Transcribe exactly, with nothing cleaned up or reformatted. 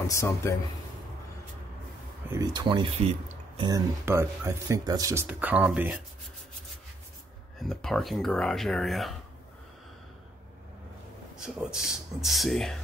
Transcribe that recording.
On something maybe twenty feet in, but I think that's just the combi in the parking garage area. So let's let's see.